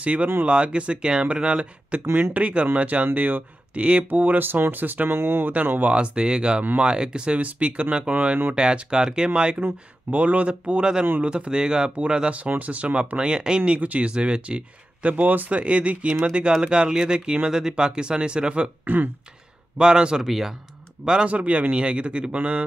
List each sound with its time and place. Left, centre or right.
0.0 s speech: right
5.1 s speech: right
5.7 s speech: right
5.9 s speech: centre
7.4 s speech: right
9.6 s speech: right; by 13.6 s centre
13.6 s speech: right
15.6 s speech: right
19.8 s speech: centre
20.2 s speech: centre
21.0 s speech: centre